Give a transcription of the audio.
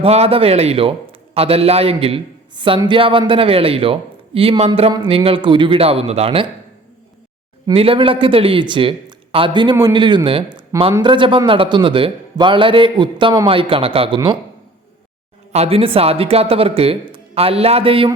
പ്രഭാതവേളയിലോ അതല്ലായെങ്കിൽ സന്ധ്യാവന്ദന വേളയിലോ ഈ മന്ത്രം നിങ്ങൾക്ക് ഉരുവിടാവുന്നതാണ്. നിലവിളക്ക് തെളിയിച്ച് അതിനു മുന്നിലിരുന്ന് മന്ത്രജപം നടത്തുന്നത് വളരെ ഉത്തമമായി കണക്കാക്കുന്നു. അതിന് സാധിക്കാത്തവർക്ക് അല്ലാതെയും.